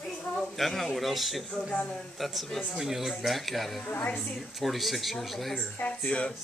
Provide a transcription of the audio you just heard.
I don't know what else you, that's about. When you look back at it, I mean, 46 years later. Yeah.